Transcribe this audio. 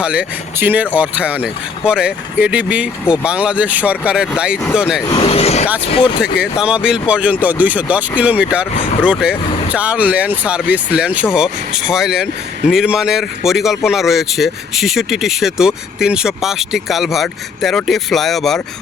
সালে চীনের অর্থায়নে, পরে এডিবি ও বাংলাদেশ সরকারের দায়িত্ব নেয়। কাঁচপুর থেকে তামাবিল পর্যন্ত 210 কিলোমিটার রুটে 4 লেন সার্ভিস লেনসহ 6 লেন নির্মাণের পরিকল্পনা রয়েছে। 66টি সেতু, 305টি কালভার্ট, 13টি ফ্লাইওভার।